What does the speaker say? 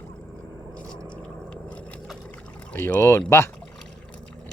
Ayun, ba?